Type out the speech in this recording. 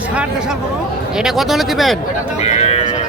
এটা কত হলে দিবেন?